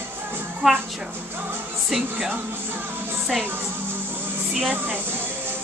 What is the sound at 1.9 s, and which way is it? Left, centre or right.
Speech, centre.